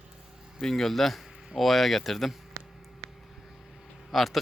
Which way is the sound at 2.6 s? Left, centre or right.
Right.